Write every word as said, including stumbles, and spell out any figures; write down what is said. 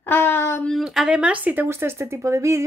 Um, además, si te gusta este tipo de vídeos,